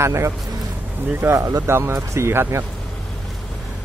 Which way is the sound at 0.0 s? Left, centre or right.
Right.